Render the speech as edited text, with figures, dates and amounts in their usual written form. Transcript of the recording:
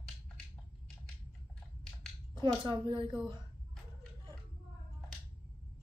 Come on, Tom, we gotta go.